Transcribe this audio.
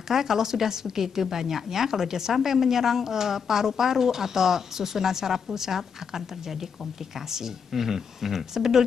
Maka kalau sudah sebegitu banyaknya, kalau dia sampai menyerang paru-paru atau susunan saraf pusat akan terjadi komplikasi. Sebetulnya.